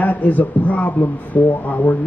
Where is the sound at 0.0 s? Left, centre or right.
Left.